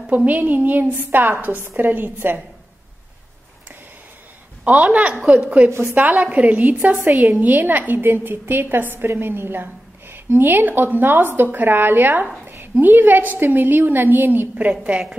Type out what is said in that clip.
Pomeni njen status kraljice. Ona, ko je postala kraljica, se je njena identiteta spremenila. Njen odnos do kralja ni več temeljil na njeni preteklosti.